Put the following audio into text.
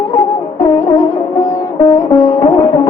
(no speech)